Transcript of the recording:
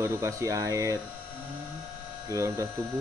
Baru kasih air. Kalau udah tumbuh.